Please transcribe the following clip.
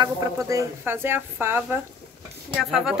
Água pra poder fazer a fava. E a fava